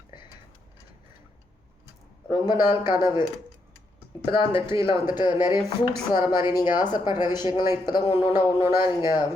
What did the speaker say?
ரொம்ப நாள் கனவு. இப்போ தான் அந்த ட்ரீயில் வந்துட்டு நிறைய ஃப்ரூட்ஸ் வர மாதிரி நீங்கள் ஆசைப்படுற விஷயங்கள்லாம் இப்போ தான் ஒன்று ஒன்றா ஒன்று ஒன்றா நீங்கள்.